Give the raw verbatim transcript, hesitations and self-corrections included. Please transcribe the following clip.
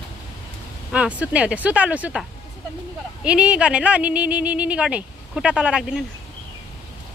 अँ सुत्ने हो त्यो, सुत लु सुत। यिनी गर्ने ल, निनी निनी निनी गर्ने, खुट्टा तल राखिदिनु न।